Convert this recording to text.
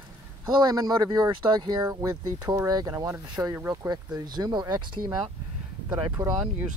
Hello AMN Moto viewers, Doug here with the Touareg, and I wanted to show you real quick the Zoomo XT mount that I put on using